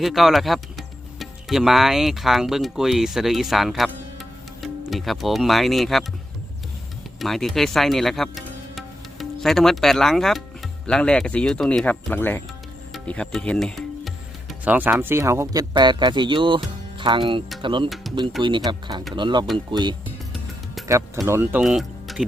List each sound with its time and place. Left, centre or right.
0.0 s speech: centre
7.2 s speech: centre; by 17.8 s right
17.8 s speech: centre
18.4 s speech: right
20.8 s music: centre
21.2 s speech: centre